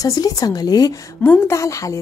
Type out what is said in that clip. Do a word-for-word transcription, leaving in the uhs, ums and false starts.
सजिलैसँगले मुङ दाल हालेर।